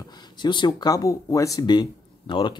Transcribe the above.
Se o seu cabo USB, na hora que